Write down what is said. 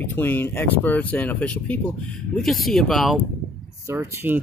Between experts and official people, we can see about 13.